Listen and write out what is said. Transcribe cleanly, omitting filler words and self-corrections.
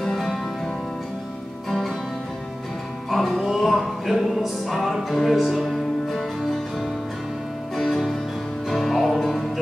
I'm locked inside a prison on.